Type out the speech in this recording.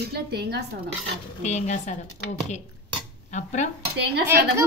வீட்ல தேங்காய் சாதம் சாப்பிட்டோம். தேங்காய் சாதம், ஓகே. அப்புறம் தேங்காய் சாதம்.